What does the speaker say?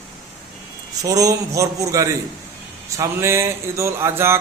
Showroom ভরপুর গাড়ি। সামনে ঈদুল আজহা।